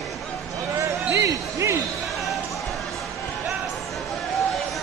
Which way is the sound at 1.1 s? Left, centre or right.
Right.